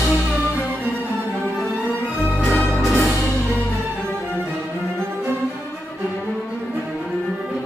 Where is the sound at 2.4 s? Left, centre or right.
Left.